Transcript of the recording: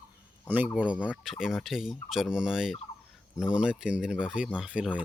অনেক বড় মাঠ, এই মাঠেই চরমোনাইয়ের নমুনায় 3 দিন ব্যাপী মাহফিল হয়ে।